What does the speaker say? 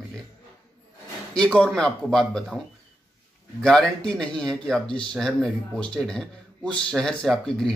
मिले। एक और मैं आपको बात बताऊं, गारंटी नहीं है कि आप जिस शहर में भी पोस्टेड हैं उस शहर से आपके गृह।